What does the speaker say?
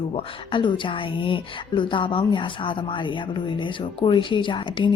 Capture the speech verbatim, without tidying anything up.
ပေါ့။အဲ့လိုကြရင်အဲ့လိုတာပေါင်းညာစားသမားတွေကဘယ်လိုလဲဆိုတော့ကိုရီရှိကြအတင်း။